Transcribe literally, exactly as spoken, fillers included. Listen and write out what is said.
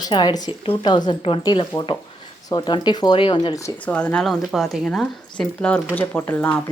வருஷம் ஆயிடுச்சு. Two thousand டுவெண்ட்டியில் போட்டோம். ஸோ டுவெண்ட்டி ஃபோரே வந்துடுச்சு. ஸோ அதனால் வந்து பார்த்திங்கன்னா சிம்பிளாக ஒரு பூஜை போட்டுடலாம்.